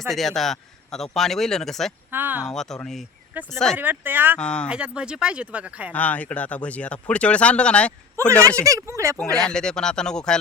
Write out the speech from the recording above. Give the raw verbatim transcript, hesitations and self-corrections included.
ते आता आता पाणी बघितलं ना कसं आहे? हा. हा, वातावरण हे. कसं आहे? कसलं भारी वाटतंय हा. हा. ह्याच्यात भजी पाहिजेत बघा खायला. हा, इकडं आता भजी आता पुढच्या वेळेस आणलं का नाही? पुढल्या वर्षी पुंगळ्या आणले ते की पुंगळ्या पुंगळ्या. पुंगळे आणले ते, पण आता नको खायला.